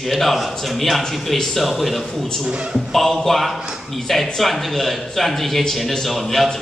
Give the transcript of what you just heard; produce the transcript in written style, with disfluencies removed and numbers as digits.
学到了怎么样去对社会的付出，包括你在赚这些钱的时候，你要怎。